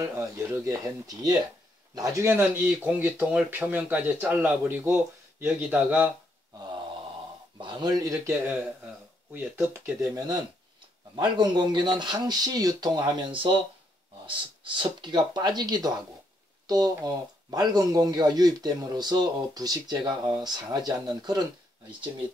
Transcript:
여러 개 한 뒤에 나중에는 이 공기통을 표면까지 잘라버리고 여기다가 망을 이렇게 위에 덮게 되면은 맑은 공기는 항시 유통하면서 습기가 빠지기도 하고 또 맑은 공기가 유입됨으로써 부식제가 상하지 않는 그런 이점이.